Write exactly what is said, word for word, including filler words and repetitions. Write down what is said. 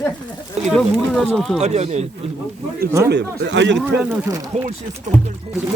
저 물을 넣어서. 아니 아니 좀 해요. 아니 물을 넣어서. 통을 씻어.